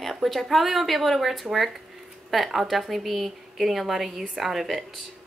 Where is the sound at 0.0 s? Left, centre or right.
Centre.